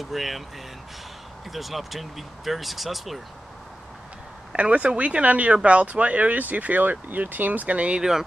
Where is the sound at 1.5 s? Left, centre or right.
Centre.